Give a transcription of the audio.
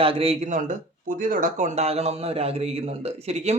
ആഗ്രഹിക്കുന്നുണ്ട്. പുതിയ തുടക്കം ഉണ്ടാകണം എന്ന് അവർ ആഗ്രഹിക്കുന്നുണ്ട്. ശരിക്കും.